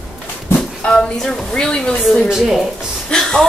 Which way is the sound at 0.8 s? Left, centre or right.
Centre.